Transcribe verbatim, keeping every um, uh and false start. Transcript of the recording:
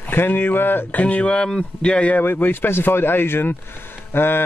Can you, uh, can you, um, yeah, yeah, we, we specified Asian. Uh,